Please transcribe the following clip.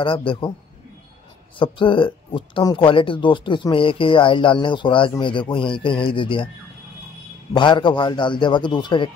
आप देखो सबसे उत्तम क्वालिटी दोस्तों इसमें एक ही ऑयल डालने का स्वराज में देखो यहीं का यहीं दे दिया, बाहर का बाहर डाल दिया। बाकी दूसरे।